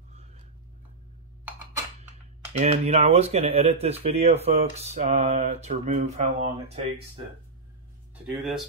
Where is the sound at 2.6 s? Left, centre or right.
Right.